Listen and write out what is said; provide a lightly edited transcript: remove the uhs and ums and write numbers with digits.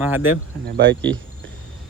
મહાદેવ. અને બાકી.